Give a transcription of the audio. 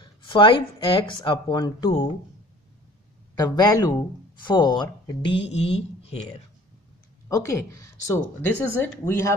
5x upon 2, the value for DE here. Okay, so this is it. We have